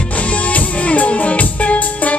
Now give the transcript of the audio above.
(no speech)